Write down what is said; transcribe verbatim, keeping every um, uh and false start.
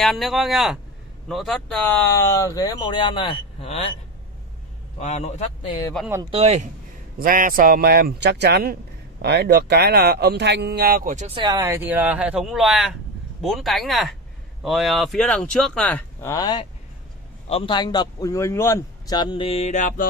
Đen nhé các bác nhá. Nội thất uh, ghế màu đen này. Đấy. Và nội thất thì vẫn còn tươi, da sờ mềm chắc chắn. Đấy, được cái là âm thanh của chiếc xe này thì là hệ thống loa bốn cánh này, rồi uh, phía đằng trước này. Đấy, âm thanh đập uỳnh uỳnh luôn, trần thì đẹp rồi.